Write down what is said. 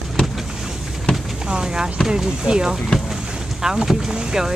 Oh my gosh, there's a seal. I'm keeping it going.